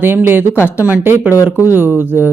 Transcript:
అదేం లేదు, కష్టం అంటే ఇప్పటి వరకు.